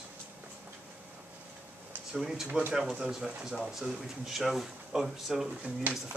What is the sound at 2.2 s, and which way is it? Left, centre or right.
Speech, centre.